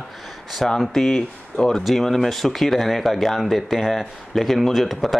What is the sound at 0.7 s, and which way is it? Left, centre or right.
A man's voice, centre.